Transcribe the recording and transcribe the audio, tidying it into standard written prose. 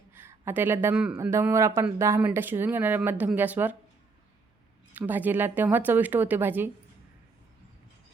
आता याला दमवर आपण 10 मिनटं शिजवून घेणार आहे मध्यम गॅसवर भाजीला, तेव्हा चविष्ट होते भाजी.